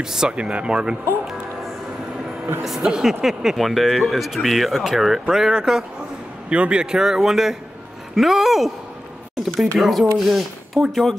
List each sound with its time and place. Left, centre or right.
0.0 s speech: centre
2.6 s speech: centre